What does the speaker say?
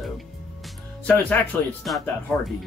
So it's actually, it's not that hard to